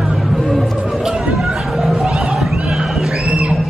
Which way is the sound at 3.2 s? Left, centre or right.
Right.